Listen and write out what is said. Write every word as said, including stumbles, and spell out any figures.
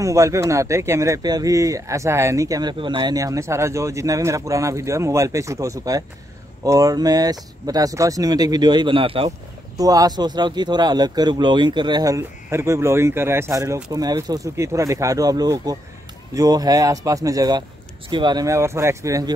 Mobile पे बनाते हैं, कैमरे पे अभी ऐसा है नहीं, कैमरे पे बनाया नहीं हमने। सारा जो जितना भी मेरा पुराना वीडियो है मोबाइल पे शूट हो चुका है और मैं बता चुका हूँ सिनेमेटिक वीडियो ही बनाता हूँ। तो आज सोच रहा हूँ कि थोड़ा अलग करूँ, ब्लॉगिंग कर रहे हैं, हर हर कोई ब्लॉगिंग कर रहा है सारे लोग, तो मैं भी सोचूँ कि थोड़ा दिखा दूँ आप लोगों को जो है आसपास में जगह उसके बारे में और थोड़ा एक्सपीरियंस भी।